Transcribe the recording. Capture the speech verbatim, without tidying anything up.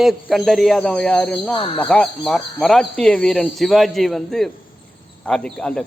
கண்டறியாதவன் யாருன்னா மகா மராட்டிய வீரன் சிவாஜி வந்து அதுக்கு அந்த.